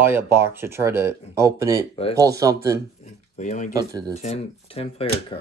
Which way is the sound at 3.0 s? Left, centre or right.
Left.